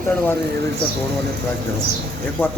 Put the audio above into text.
ત્રણ વાર એવી રીતે તોડવાની પ્રયત્ન કરો. એકવાર.